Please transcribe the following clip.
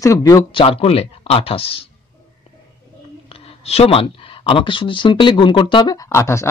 থেকে বিয়োগ 4 করলে 28 সমান, আমাকে শুধু সিম্পলি গুণ করতে হবে 28।